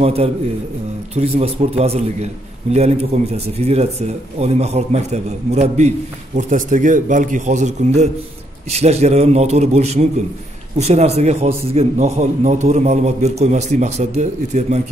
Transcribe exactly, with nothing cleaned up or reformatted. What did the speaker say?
Turizm va sport vazirligi, Milliy olimpiya qo'mitasi, federatsiya, oliy mahorat maktabi, murabbiy o'rtasidagi balki hozirgi kunda ishlash jarayoni noto'g'ri bo'lishi mumkin. O'sha narsaga hozir sizga noto'g'ri ma'lumot berib qo'ymaslik maqsadida aytyapmanki.